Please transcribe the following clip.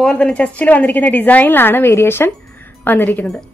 അതുപോലെ തന്നെ ചെസ്റ്റിൽ വന്നിരിക്കുന്ന ഡിസൈനിലാണ് വേരിയേഷൻ വന്നിരിക്കുന്നത്.